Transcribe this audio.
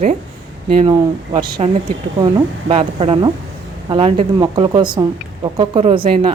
నేను వర్షాన్ని తిట్టుకోను, బాధపడను. అలాంటిది మొక్కల కోసం ఒక్కొక్క రోజైనా.